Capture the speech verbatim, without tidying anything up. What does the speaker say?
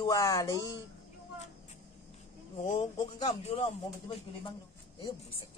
啊你，我我更加唔要啦，我咪點解叫你掹？你都唔會食嘅。